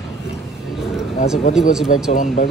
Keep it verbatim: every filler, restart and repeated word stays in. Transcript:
आज कति पछि बाइक चलाउनु पाएको।